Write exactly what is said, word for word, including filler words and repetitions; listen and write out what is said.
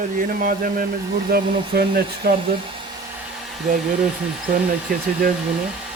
Yeni malzememiz burada. Bunu fönle çıkardık. Burada görüyorsunuz, fönle keseceğiz bunu.